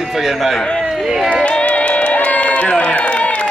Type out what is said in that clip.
For you, mate. Good on you.